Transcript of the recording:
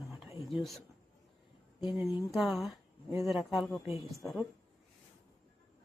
అన్నమాట ఈ జ్యూస్. దీనిని ఇంకా వివిధ రకాలుగా ఉపయోగిస్తారు.